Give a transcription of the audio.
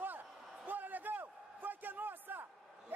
Bora, bora, Negão! Vai que é nossa!